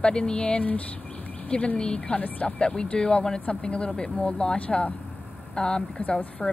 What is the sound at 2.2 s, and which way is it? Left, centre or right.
Speech, left.